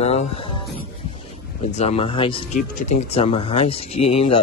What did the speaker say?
Vou desamarrar isso aqui, porque tem que desamarrar isso aqui ainda.